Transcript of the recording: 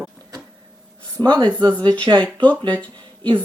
Смалець зазвичай топлять із